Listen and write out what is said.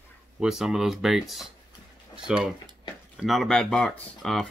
with some of those baits. So not a bad box.